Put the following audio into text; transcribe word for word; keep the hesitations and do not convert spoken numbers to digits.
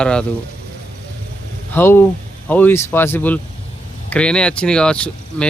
రాదు. How how is possible? క్రేనే వచ్చింది కావచ్చు. మే.